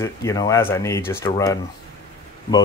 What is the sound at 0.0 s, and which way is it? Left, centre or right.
Speech, centre.